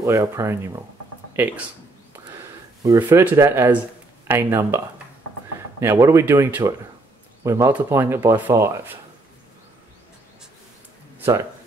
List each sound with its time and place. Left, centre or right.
0.0 s speech: centre
2.8 s speech: centre